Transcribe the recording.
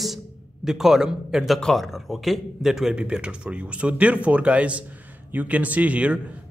The column at the corner. Okay, that will be better for you. So therefore guys, you can see here.